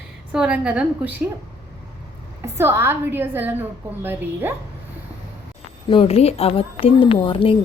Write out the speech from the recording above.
So ನಂಗೆ ಅದೊಂದು ಖುಷಿ. ಸೊ ಆ ವಿಡಿಯೋಸ್ ಎಲ್ಲ ನೋಡ್ಕೊಂಬರ್ರಿ ಈಗ. ನೋಡ್ರಿ, ಅವತ್ತಿನ ಮಾರ್ನಿಂಗ್.